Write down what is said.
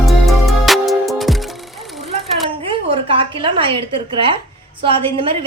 உருளைக்கிழங்கு ஒரு 1/4 கிலோ நான் எடுத்துருக்கிறேன். ஸோ அதை இந்த மாதிரி.